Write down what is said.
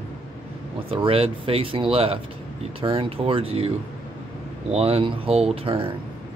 With the red facing left, you turn towards you one whole turn.